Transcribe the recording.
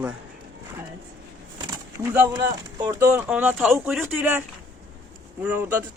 Evet. Burada buna, orada ona tavuk kuyruk diyorlar. Buna orada da.